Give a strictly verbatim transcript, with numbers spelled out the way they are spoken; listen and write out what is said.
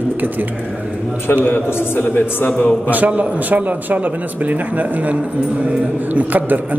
كثير. ان شاء الله توصل سلامات اصابه. ان شاء الله ان شاء الله ان شاء الله. بالنسبة لنا إحنا ان نقدر.